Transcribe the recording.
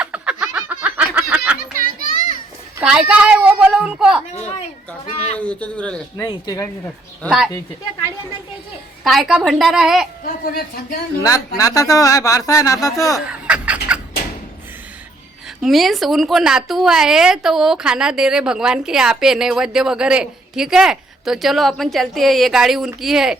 काय काय है वो बोलो उनको. नाही, ते गाडी देतात. काय? काय का भंडारा है? नाताचं आहे, बारसा आहे नाताचं. मीन्स उनको नातू हुआ है तो वो खाना दे रहे भगवान के यहाँ पे, नैवेद्य वगैरह. ठीक है, तो चलो अपन चलते हैं. ये गाड़ी उनकी है.